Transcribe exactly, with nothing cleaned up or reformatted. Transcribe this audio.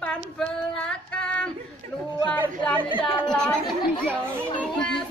Depan belakang, luar dan dalam, semua.